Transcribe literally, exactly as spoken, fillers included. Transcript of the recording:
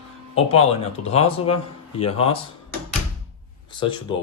Опалення тут газове, є газ, все чудово.